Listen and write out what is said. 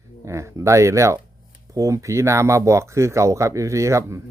ได้แล้ว ภูมิผีนามาบอกคือเก่าครับ FC ครับ